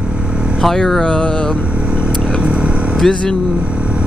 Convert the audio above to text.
Higher vision.